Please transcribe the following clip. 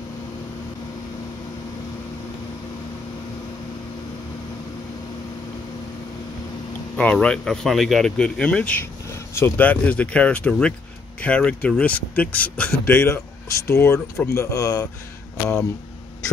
All right, I finally got a good image. So that is the characteristics data stored from the